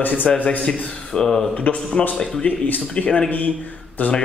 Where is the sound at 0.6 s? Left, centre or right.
Left.